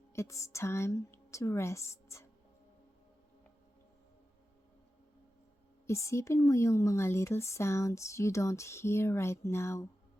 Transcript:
It's time to rest. Isipin mo yung mga little sounds you don't hear right now.